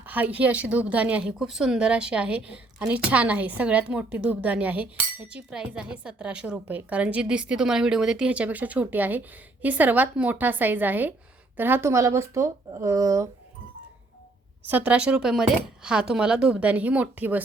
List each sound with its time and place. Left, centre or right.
0.0 s a woman's voice: right
14.6 s a woman's voice: right